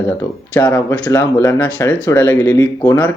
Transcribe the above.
जातो. 4 ऑगस्टला मुलांना शाळेत सोडायला गेलेली कोणार्क.